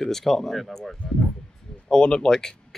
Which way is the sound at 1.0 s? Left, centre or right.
Centre.